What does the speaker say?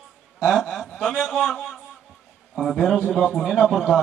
હે? તમે કોણ? અમે ભૈરવસિંહ બાપુ એના પ્રધાન.